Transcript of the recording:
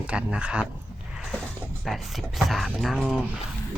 กันนะครับ 83 นั่ง